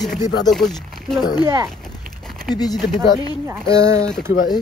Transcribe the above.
တပ့ၤပြးသကိး, ပံပံတပ့ၤပြး, တချုးဘၣ်.